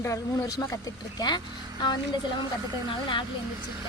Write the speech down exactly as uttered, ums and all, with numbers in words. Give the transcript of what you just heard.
மூணு வருஷமாக கற்றுக்கிட்டு இருக்கேன். நான் வந்து இந்த சிலம்பம் கற்றுக்கிறதுனால நேரத்தில் எழுந்திரிச்சிருக்கேன்.